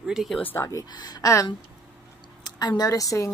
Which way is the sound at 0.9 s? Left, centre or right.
Left.